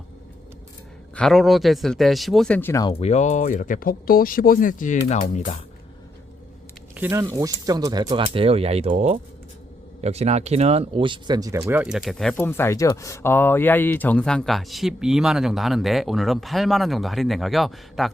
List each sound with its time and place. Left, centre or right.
1.1 s speech: centre; by 5.5 s left
6.9 s speech: centre